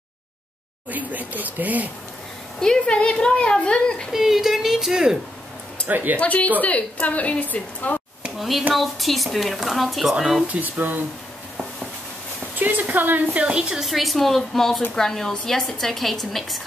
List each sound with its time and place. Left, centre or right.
0.8 s speech: right
2.6 s speech: centre
4.1 s a woman's voice: centre
5.9 s speech: right
6.1 s a woman's voice: left
8.4 s a woman's voice: centre
10.1 s a woman's voice: centre
10.5 s speech: right
12.5 s speech: right; by 13.8 s centre
13.8 s a woman's voice: centre